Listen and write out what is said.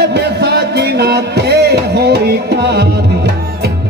বেচা কিনাতে হই কাজ।